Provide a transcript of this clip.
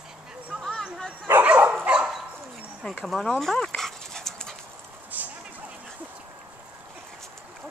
And come on back.